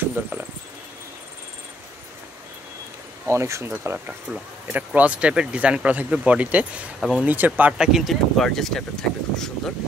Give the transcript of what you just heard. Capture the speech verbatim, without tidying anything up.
সুন্দর কালার, অনেক সুন্দর কালারটা খুলো। এটা ক্রস টাইপের ডিজাইন করা থাকবে বডিতে এবং নিচের পার্টটা কিন্তু একটু গর্জিয়াস টাইপের থাকবে, খুব সুন্দর।